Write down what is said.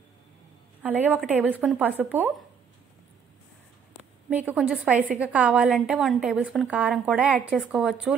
అలాగే 1 table spoon పసుపు. మీకు కొంచెం స్పైసీగా కావాలంటే 1 టేబుల్ స్పూన్ కారం కూడా యాడ్ చేసుకోవచ్చు.